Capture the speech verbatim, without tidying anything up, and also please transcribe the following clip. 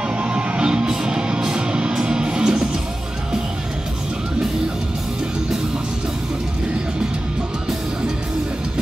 (no speech)